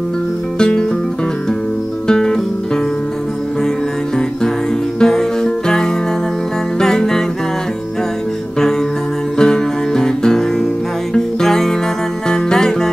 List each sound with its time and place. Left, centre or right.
0.6 s music: centre
2.0 s music: centre
5.0 s music: centre
9.4 s music: centre